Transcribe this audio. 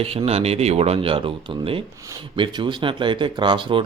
అనేది ఇవ్వడం జరుగుతుంది. మీరు చూసినట్లయితే క్రాస్ రోడ్.